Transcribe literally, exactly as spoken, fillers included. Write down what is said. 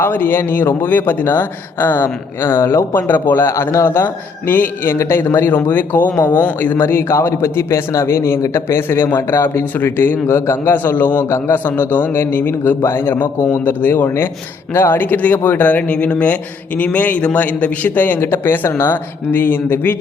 காவேரியை நீ ரொம்பவே பார்த்தீங்கன்னா லவ் பண்ணுற போல், அதனால தான் நீ என்கிட்ட இது மாதிரி ரொம்பவே கோவமாகவும் இது மாதிரி காவேரி பற்றி பேசினாவே நீ என்கிட்ட பேசவே மாட்ற அப்படின்னு சொல்லிட்டு இங்கே கங்கா சொல்லவும், கங்கா சொன்னதும் இங்கே நிவினுக்கு பயங்கரமாக கோவம் வந்துடுது. உடனே இங்கே அடிக்கிறதுக்கே போயிடுறாரு நிவினுமே. இனிமே இது மாதிரி இந்த விஷயத்த என்கிட்ட பேசுகிறேன்னா இந்த இந்த வீட்டில்.